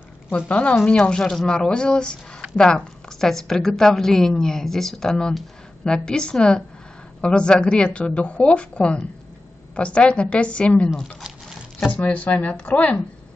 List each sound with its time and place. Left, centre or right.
0.5 s a woman's voice: centre
11.9 s speech: left